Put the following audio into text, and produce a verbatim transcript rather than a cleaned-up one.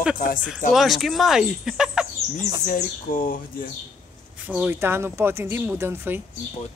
Eu acho que mais. Misericórdia. Foi, tava no potinho de muda, não foi? Um potinho.